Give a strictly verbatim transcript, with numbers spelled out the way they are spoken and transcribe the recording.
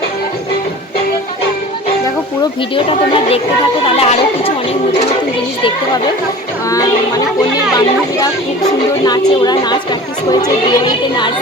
দেখো, পুরো ভিডিওটা তোমরা দেখতে থাকো, তাহলে আরও কিছু অনেক নতুন নতুন জিনিস দেখতে পাবে। মানে কন্যের বান্ধবীরা খুব সুন্দর নাচে, ওরা নাচ প্র্যাকটিস করেছে, বিয়েবাড়িতে নাচ।